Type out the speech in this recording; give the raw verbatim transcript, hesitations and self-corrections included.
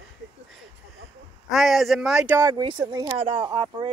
I, as in my dog recently had an operation.